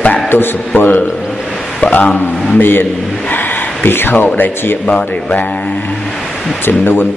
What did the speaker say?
បទសពលព្រះអង្គមានភិក្ខុដែលជាបរិវារចំនួន។